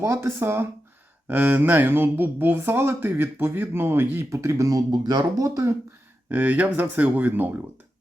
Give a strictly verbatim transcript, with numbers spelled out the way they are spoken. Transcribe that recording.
Е, Нею ноутбук був залитий, відповідно, їй потрібен ноутбук для роботи. Е, Я взявся його відновлювати.